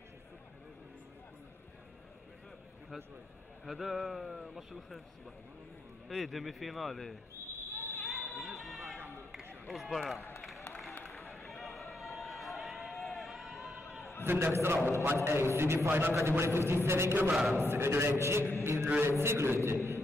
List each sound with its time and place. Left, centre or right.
3.6 s speech: centre
6.0 s speech: centre
8.0 s fire alarm: centre
8.4 s a sound: centre
9.7 s speech: centre
11.1 s run: centre
14.2 s a man's voice: right
17.3 s a man's voice: centre
17.6 s a man's voice: right